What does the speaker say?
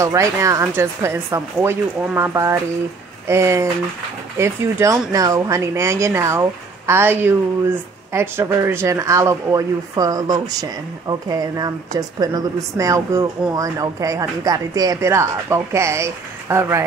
So right now I'm just putting some oil on my body, and if you don't know, honey, now you know, I use extra virgin olive oil for lotion, okay? And I'm just putting a little smell good on, okay, honey? You got to dab it up, okay? All right.